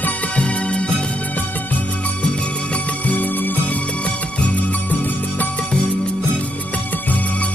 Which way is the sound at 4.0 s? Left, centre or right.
Left.